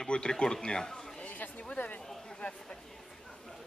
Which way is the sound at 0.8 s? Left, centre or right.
Centre.